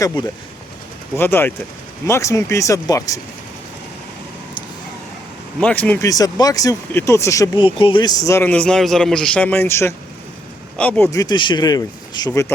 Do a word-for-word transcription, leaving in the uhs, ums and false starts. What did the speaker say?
Буде? Вгадайте, максимум п'ятдесят баксів. Максимум п'ятдесят баксів, і то це ще було колись, зараз не знаю, зараз може ще менше. Або дві тисячі гривень, щоб ви так.